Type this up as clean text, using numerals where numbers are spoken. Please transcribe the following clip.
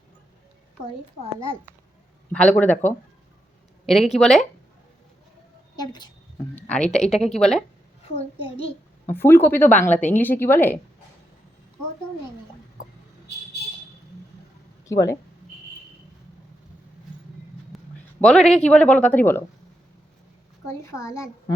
Cauliflower. ভালো করে দেখো, এটাকে কি বলে? আর এটাকে কি বলে? ফুলকপি। ফুলকপি তো বাংলাতে, ইংলিশে কি বলে? কি বলে বলো, এটাকে কি বলে বলো, তাড়াতাড়ি বলো। কলিফ্লাওয়ার।